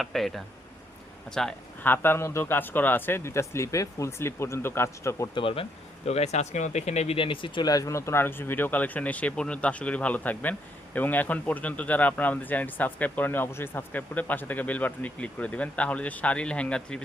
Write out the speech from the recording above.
এটা আচ্ছা, হাতার মধ্যেও কাজ করা আছে, দুইটা স্লিপে, ফুল স্লিপ পর্যন্ত কাজটা করতে পারবেন। তো গাইস, আজকের মতো এখানে বিদায় নিচ্ছি। চলে আসবেন নতুন আরও কিছু ভিডিও কালেকশন নিয়ে। সে পর্যন্ত আশা করি ভালো থাকবেন। এবং এখন পর্যন্ত যারা আপনারা আমাদের চ্যানেলটি সাবস্ক্রাইব করেনি, অবশ্যই সাবস্ক্রাইব করে পাশে থেকে বেল বাটনটি ক্লিক করে দিবেন, তাহলে যে শাড়ি, লেহেঙ্গা, থ্রি।